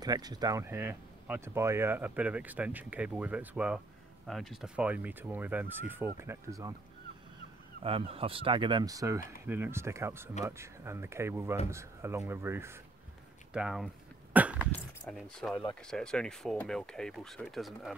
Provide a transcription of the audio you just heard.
Connections down here. I had to buy a bit of extension cable with it as well, just a 5 meter one with MC4 connectors on. I've staggered them so they don't stick out so much, and the cable runs along the roof down and inside. Like I say, it's only 4mm cable, so it doesn't